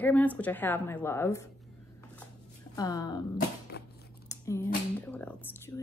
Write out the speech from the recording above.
Hair mask, which I have and I love. And what else?